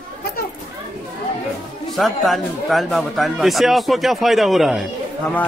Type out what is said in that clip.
सब तालिबा व तालिबात। इससे आपको क्या फायदा हो रहा है? हमारा।